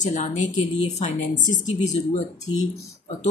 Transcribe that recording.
चलाने के लिए फाइनेंसिस की भी ज़रूरत थी। तो।